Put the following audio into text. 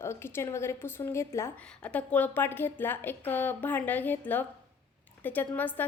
Kitchen वगैरे पुसून घेतला. आता कोळपाट घेतला, एक भांडं घेतलं, त्याच्यात मस्त.